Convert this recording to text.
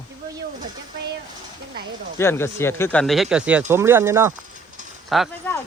สิบ่อยู่เขาจะไปจังไหนดอก เรียนเกษตรคือกันได้เฮ็ดเกษตรสมเรียนอยู่เนาะ ทัก ไปเว้า